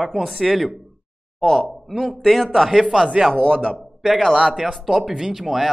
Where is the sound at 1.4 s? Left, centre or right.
Centre.